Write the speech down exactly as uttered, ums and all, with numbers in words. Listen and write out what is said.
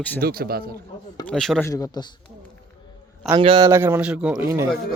ঢুকছে বাজার। ওই সরাসরি করতেছে। আঙ্গা এলাকার মানুষের কো- ই নেই।